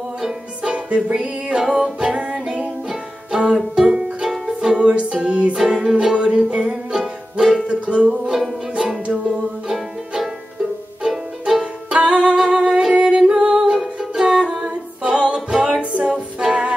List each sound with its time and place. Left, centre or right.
0.7 s music: right
1.5 s music: centre
4.8 s music: right
5.6 s music: centre
6.9 s music: centre
7.6 s music: right
8.3 s music: centre
9.0 s music: right
9.7 s music: centre
11.6 s music: centre
14.3 s humming: centre
15.1 s music: right
15.8 s music: right
16.3 s music: centre